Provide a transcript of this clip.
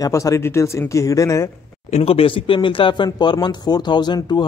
यहाँ पर सारी डिटेल्स इनकी हिडन है। इनको बेसिक पे मिलता है friend per month 4,200।